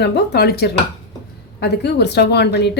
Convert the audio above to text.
நம்ம தாளிச்சிடலாம். அதுக்கு ஒரு ஸ்டவ் ஆன் பண்ணிவிட்டு.